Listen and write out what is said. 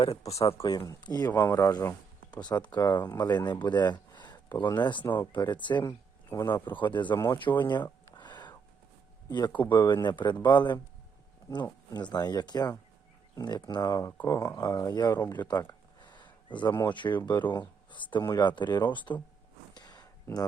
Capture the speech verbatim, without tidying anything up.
Перед посадкою. І вам раджу, посадка малини буде полонесно. Перед цим вона проходить замочування, яку би ви не придбали. Ну, не знаю, як я, як на кого, а я роблю так. Замочую, беру в стимуляторі росту. На